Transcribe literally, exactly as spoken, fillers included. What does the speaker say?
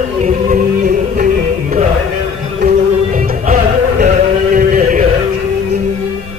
అనురాగము.